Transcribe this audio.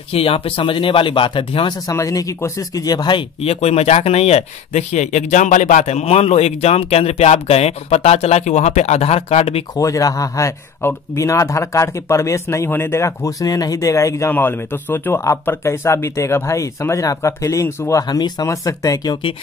देखिए यहाँ पे समझने वाली बात है, ध्यान से समझने की कोशिश कीजिए भाई, ये कोई मजाक नहीं है। देखिए एग्जाम वाली बात है, मान लो एग्जाम केंद्र पे आप गए और पता चला कि वहां पे आधार कार्ड भी खोज रहा है और बिना आधार कार्ड के प्रवेश नहीं होने देगा, घुसने नहीं देगा एग्जाम हॉल में, तो सोचो आप पर कैसा बीतेगा भाई, समझ रहे हैं आपका फीलिंग्स वो हम ही समझ सकते हैं, क्योंकि।